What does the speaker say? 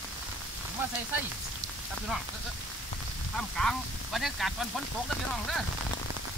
มาใส่ไส้ครับพี่น้อง ท่ามกลางบรรยากาศตอนฝนตกนะพี่น้องเด้อ